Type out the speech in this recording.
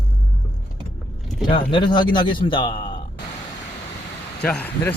자, 내려서 확인하겠습니다. 자, 내려서.